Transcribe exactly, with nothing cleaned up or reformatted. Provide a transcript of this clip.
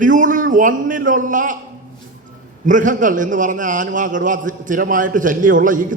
ഷെഡ്യൂളിൽ വണ്ണിലുള്ള മൃഗങ്ങൾ എന്ന് പറഞ്ഞ ആനുവ, കടുവ, സ്ഥിരമായിട്ട് ശല്യമുള്ള ഈ.